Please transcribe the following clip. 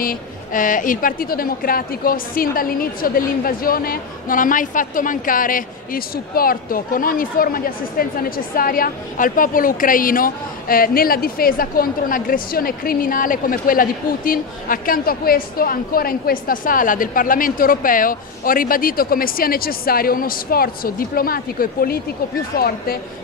Il Partito Democratico sin dall'inizio dell'invasione non ha mai fatto mancare il supporto con ogni forma di assistenza necessaria al popolo ucraino nella difesa contro un'aggressione criminale come quella di Putin. Accanto a questo, ancora in questa sala del Parlamento europeo, ho ribadito come sia necessario uno sforzo diplomatico e politico più forte.